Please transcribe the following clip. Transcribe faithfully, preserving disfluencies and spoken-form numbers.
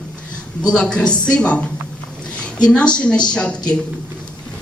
Була красива, і наші нащадки.